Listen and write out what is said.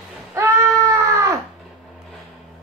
Ah!